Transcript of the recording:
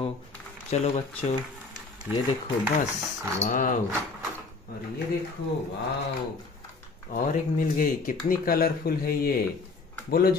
चलो बच्चों, ये देखो बस, वाह। और ये देखो, वाह, और एक मिल गई। कितनी कलरफुल है ये। बोलो।